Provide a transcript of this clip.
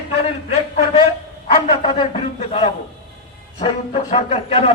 দলিল ব্রেক করবে, আমরা তাদের বিরুদ্ধে দাঁড়াবো। সেই উদ্যোগ সরকার কেন?